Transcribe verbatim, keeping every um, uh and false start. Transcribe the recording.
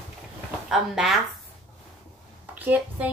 A math kit thing.